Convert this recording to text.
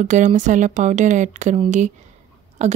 गरम मसाला powder add करूँगी। अगर